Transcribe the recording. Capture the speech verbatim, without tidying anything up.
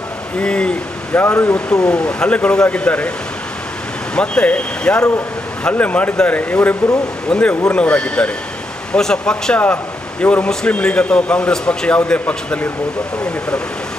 ಈ ಯಾರು ಇವತ್ತು ಹಲ್ಲೆಗೊಳಗಾಗಿದ್ದಾರೆ ಮತ್ತು ಯಾರು ಹಲ್ಲೆ ಮಾಡಿದ್ದಾರೆ, ಇವರಿಬ್ಬರು ಒಂದೇ ಊರಿನವರಾಗಿದ್ದಾರೆ. ಬಹುಶಃ ಪಕ್ಷ ಇವರು ಮುಸ್ಲಿಂ ಲೀಗ್ ಅಥವಾ ಕಾಂಗ್ರೆಸ್ ಪಕ್ಷ ಯಾವುದೇ ಪಕ್ಷದಲ್ಲಿ ಇರ್ಬೋದು ಅಥವಾ ಇನ್ನಿತರ ಪಕ್ಷ.